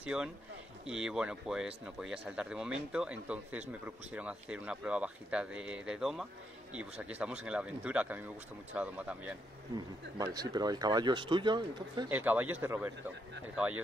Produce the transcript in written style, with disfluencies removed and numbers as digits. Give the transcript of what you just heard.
Y bueno, pues no podía saltar de momento, entonces me propusieron hacer una prueba bajita de doma y pues aquí estamos en la aventura, que a mí me gusta mucho la doma también. Vale, sí, pero ¿el caballo es tuyo entonces? El caballo es de Roberto, el caballo.